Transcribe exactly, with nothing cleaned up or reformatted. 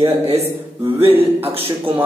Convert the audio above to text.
Here is, will Akshay Kumar